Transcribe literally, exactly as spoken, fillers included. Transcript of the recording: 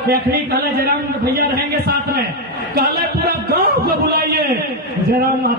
एखनी कहले जयराम भैया रहेंगे साथ में, कहले पूरा गांव को बुलाइए। जयराम।